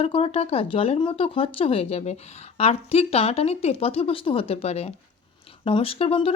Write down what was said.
করা টাকা জলের মতো খরচা হয়ে যাবে। আর্থিক টানাটানিতে পথে বসতে হতে পারে। নমস্কার বন্ধুরা।